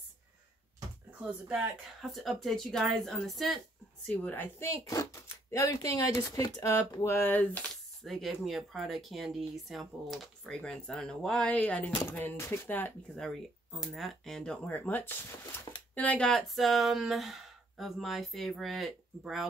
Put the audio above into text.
Close it back. Have to update you guys on the scent, see what I think. The other thing I just picked up was they gave me a Prada Candy sample fragrance. I don't know why I didn't even pick that because I already own that and don't wear it much. Then I got some of my favorite brow